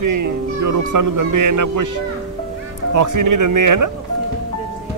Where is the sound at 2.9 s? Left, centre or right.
Right.